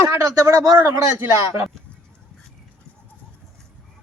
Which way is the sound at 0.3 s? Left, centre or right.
Right.